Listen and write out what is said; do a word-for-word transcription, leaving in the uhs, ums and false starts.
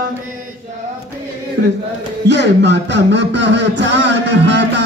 ये मातम पहचान।